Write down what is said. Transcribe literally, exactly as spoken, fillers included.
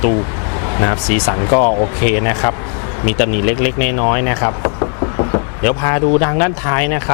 ตูนะครับสีสันก็โอเคนะครับ มีตำหนิเล็กๆ น้อยๆนะครับ เดี๋ยวพาดูทางด้านท้ายนะครับ